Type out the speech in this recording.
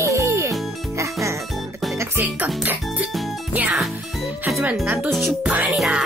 하하, 그런데 내가 질 것 같으냐? 하지만 난 또 슈퍼맨이다.